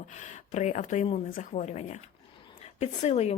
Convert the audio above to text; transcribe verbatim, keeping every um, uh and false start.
при автоімунних захворюваннях. Підсилює.